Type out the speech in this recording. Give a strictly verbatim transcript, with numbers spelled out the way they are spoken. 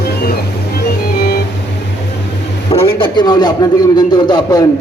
प्रवीण टक्के माऊली, आपणा देखील विनंती करतो आपण.